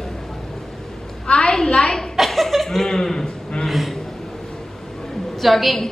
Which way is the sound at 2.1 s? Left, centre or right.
Centre.